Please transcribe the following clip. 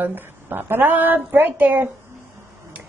Ba-ba-da, right there.